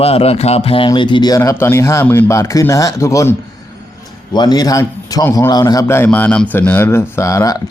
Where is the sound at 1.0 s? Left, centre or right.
Left.